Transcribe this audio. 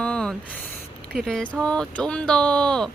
그래서 좀 더.